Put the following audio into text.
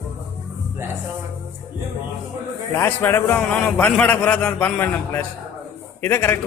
Flash ಬೇಡ ಬಿಡು, ಅವನು ಬಂದ್ ಮಾಡಕ್ ಬರೋದ, ಬಂದ್ ಮಾಡಿ ನಮ್ಮ ಫ್ಲಾಶ್ ಇದೇ ಕರೆಕ್ಟ್.